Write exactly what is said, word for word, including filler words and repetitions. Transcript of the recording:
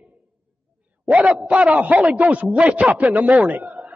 What about a Holy Ghost wake up in the morning?